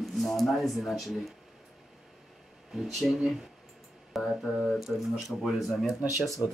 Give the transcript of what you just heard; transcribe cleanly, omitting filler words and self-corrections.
На анализы, начали лечение. Это немножко более заметно сейчас. Вот.